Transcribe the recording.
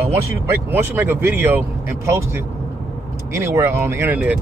Once you make a video and post it anywhere on the internet,